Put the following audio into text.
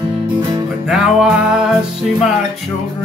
But now I see my children.